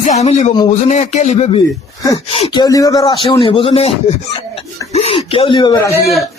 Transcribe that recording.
আমি লিব বুঝনে কে লিবে বি? কেউ লিবে বের আসেও নি, বুঝনে কেউ লিবে বের আসেনি।